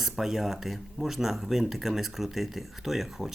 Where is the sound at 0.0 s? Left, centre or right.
Centre.